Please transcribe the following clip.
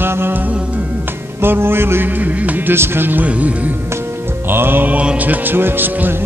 I know, but really this can wait. I wanted to explain.